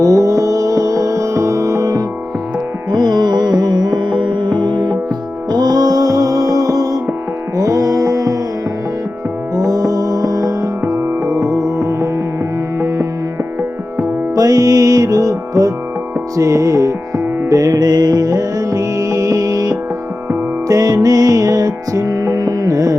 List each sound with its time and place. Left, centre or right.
0.0 s music: right
2.9 s music: right
5.5 s music: right
9.6 s music: right
14.0 s music: right